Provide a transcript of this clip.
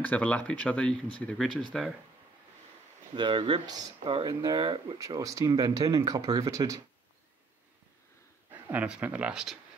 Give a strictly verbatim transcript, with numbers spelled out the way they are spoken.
Overlap each other, you can see the ridges there. The ribs are in there, which are all steam bent in and copper riveted. And I've spent the last